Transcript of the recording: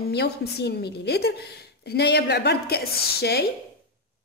150 مليلتر. هنايا بالعبار كاس الشاي.